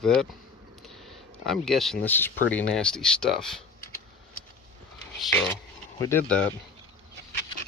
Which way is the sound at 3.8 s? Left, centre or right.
Left.